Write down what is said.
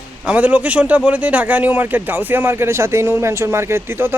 আমাদের লোকেশনটা বলে দিই, ঢাকা নিউ মার্কেট, গাউসিয়া মার্কেটের সাথে নূর ম্যানশন মার্কেট তৃতীয়তলা।